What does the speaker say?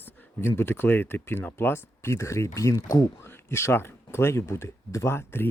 Він буде клеїти пінопласт під гребінку. І шар клею буде 2-3.